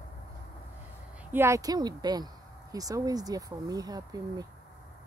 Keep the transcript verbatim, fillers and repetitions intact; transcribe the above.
Yeah, I came with Ben. He's always there for me, helping me.